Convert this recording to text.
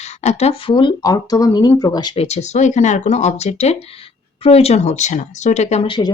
একটা ফুল অর্থ বা মিনিং প্রকাশ পেয়েছে। সো এখানে আর কোনো অবজেক্টের প্রয়োজন হচ্ছে না। সো এটাকে আমরা সেজন্য।